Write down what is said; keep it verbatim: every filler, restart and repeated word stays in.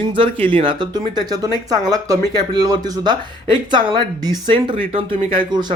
जर केली ना, तर तुम्ही त्याच्यातून एक चांगला कमी कॅपिटलवरती सुद्धा एक चांगला डिसेंट रिटर्न तुम्ही काय करू शकता.